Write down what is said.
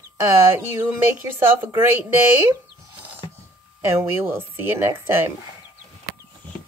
You make yourself a great day, and we will see you next time.